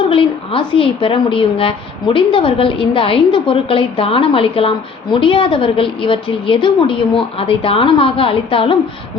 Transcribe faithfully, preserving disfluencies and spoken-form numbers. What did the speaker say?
முன்னோர்களின் ஆசியை பெற முடியுங்க. முடிந்தவர்கள் இந்த ஐந்து பொருட்களை தானம் அளிக்கலாம். முடியாதவர்கள் இவற்றில் எது முடியுமோ அதை தானமாக அளித்தாலும்.